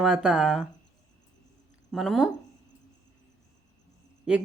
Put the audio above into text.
తర్వాత మనము.